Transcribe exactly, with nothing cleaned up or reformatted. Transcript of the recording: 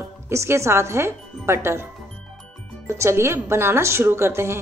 इसके साथ है बटर। तो चलिए बनाना शुरू करते हैं।